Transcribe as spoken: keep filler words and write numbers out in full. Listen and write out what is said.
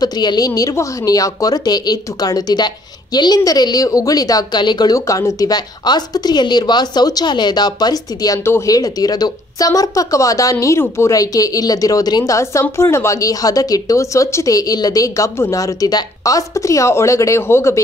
ಆಸ್ಪತ್ರೆಯಲ್ಲಿ ನಿರ್ವಹಣೆಯ ಕೊರತೆ ಎದ್ದು ಕಾಣುತ್ತಿದೆ. ಎಲ್ಲೆಂದರಲ್ಲಿ ಉಗುಳಿದ ಕಲೆಗಳು ಕಾಣುತ್ತಿವೆ. ಆಸ್ಪತ್ರೆಯಲ್ಲಿರುವ ಶೌಚಾಲಯದ ಪರಿಸ್ಥಿತಿಯಂತೂ ಹೇಳತೀರದು. ಸಮರ್ಪಕವಾದ ನೀರು ಪೂರೈಕೆ ಇಲ್ಲದಿರೋದ್ರಿಂದ ಸಂಪೂರ್ಣವಾಗಿ ಹದಗೆಟ್ಟು ಸ್ವಚ್ಛತೆ ಇಲ್ಲದೆ ಗಬ್ಬು ನಾರುತ್ತಿದೆ. ಆಸ್ಪತ್ರೆಯ ಒಳಗಡೆ ಹೋಗಬೇಕು.